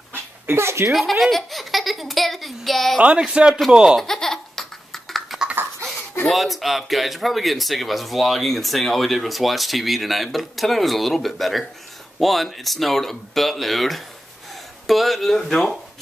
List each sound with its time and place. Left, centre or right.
0.1 s dog: right
0.7 s speech: right
1.2 s a sound: centre
3.2 s a man's voice: centre
4.0 s laughter: centre
6.2 s speech: centre